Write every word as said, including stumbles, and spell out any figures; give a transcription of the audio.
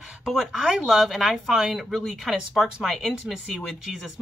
But what I love and I find really kind of sparks my intimacy with Jesus.